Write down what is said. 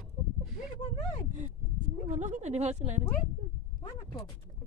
Ini belum naik. Belum, tadi masih lari. Wih, mana ko?